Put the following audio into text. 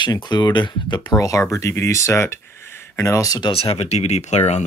Include the Pearl Harbor DVD set, and it also does have a DVD player on